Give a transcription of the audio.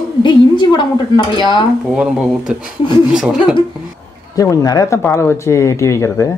டேய், இஞ்சி போட முட்டுட்டா பையா. போதும் போ, ஊத்து. ஏன் கொஞ்சம் நிறையா தான் பாலை வச்சு டீ வைக்கிறது.